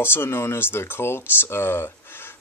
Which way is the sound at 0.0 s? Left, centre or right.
Left.